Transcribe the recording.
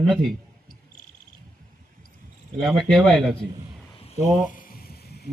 નથી, એટલે અમે ટેવાયેલા છીએ. તો.